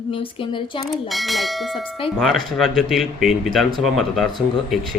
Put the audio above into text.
News केंद्र चॅनलला like व सबस्क्राईब. महाराष्ट्र राज्यातील पेण विधानसभा मतदारसंघ 100.